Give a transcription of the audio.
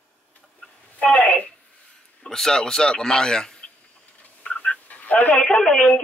Hey. What's up? What's up? I'm out here. Okay, come in.